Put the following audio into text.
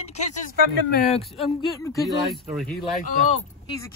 Kisses from the Max. I'm getting kisses. He likes. Oh, he's a